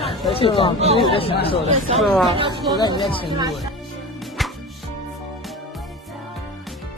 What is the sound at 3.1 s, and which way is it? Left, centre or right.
Speech, centre.